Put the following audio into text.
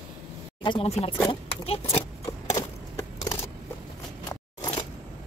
Guys, ni alam sini. Okay.